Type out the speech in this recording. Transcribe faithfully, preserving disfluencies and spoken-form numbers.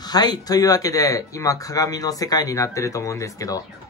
はい、というわけで、今鏡の世界になってると思うんですけど、